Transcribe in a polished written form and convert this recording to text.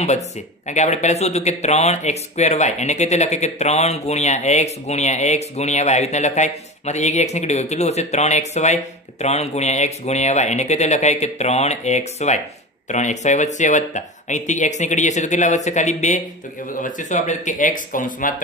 વધશે, કારણ કે આપણે પહેલાં શું હતું કે ત્રણ x square Y, એને કઈ રીતે લખાય કે ત્રણ ગુણ્યા એક્સ ગુણ્યા એક્સ ગુણ્યા વાય, આવી રીતના લખાય. એમાંથી એક એક્સ નીકળી ગયો, કેટલું હશે? ત્રણ એક્સ વાય. ત્રણ ગુણ્યા એક્સ ગુણ્યા વાય, એને કઈ રીતે લખાય કે ત્રણ એક્સ વાય, ત્રણ એક્સ વાય વધશે, વત્તા અહીંથી એક્સ નીકળી જશે તો કેટલા વધશે? ખાલી બે. તો વધશે શું આપણે કે એક્સ કૌંસમાં.